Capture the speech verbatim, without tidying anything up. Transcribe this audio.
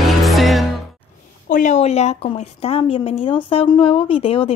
Hola, hola, ¿cómo están? Bienvenidos a un nuevo video de